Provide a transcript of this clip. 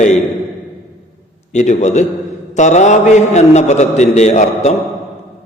20. തറാവീഹ് എന്ന പദത്തിന്റെ അർത്ഥം?